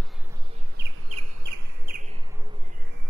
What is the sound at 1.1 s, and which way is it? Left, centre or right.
Bird, right.